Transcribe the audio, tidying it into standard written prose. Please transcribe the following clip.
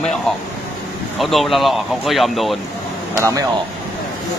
ไม่ออก เขาโดนเราออกเขาก็ยอมโดนแต่เราไม่ออก